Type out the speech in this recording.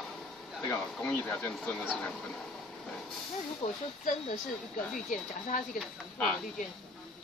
这个工艺条件真的是很困难。对。那如果说真的是一个绿建，假设它是一个足够的绿建筑。